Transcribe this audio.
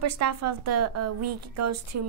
Staff of the week goes to